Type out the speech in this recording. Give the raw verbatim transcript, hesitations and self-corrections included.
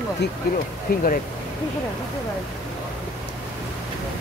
Ki- kilo king crab. 킹크랩, 킹크랩.